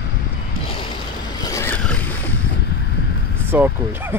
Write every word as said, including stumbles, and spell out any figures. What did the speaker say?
So cool.